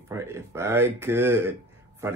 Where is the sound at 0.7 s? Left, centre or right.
Centre.